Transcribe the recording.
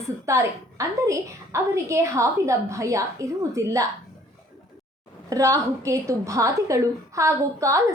ಸುತ್ತಾರೆ. ಅಂದರೆ ಅವರಿಗೆ ಹಾವಿನ ಭಯ ಇರುವುದಿಲ್ಲ. ರಾಹುಕೇತು ಬಾಧೆಗಳು ಹಾಗೂ ಕಾಲ.